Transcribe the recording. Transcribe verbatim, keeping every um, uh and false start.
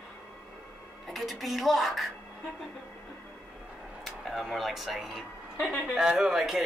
I get to be Locke. Uh, more like Sayid. Uh, who am I kidding?